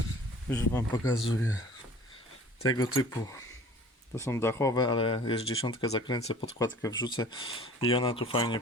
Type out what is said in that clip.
Już wam pokazuję. Tego typu. To są dachowe, ale jest dziesiątkę, zakręcę, podkładkę wrzucę i ona tu fajnie.